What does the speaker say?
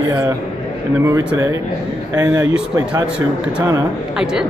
In the movie today, and I used to play Tatsu Katana. I did.